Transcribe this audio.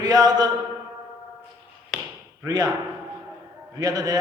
Rüyada. Rüya. Rüyada neler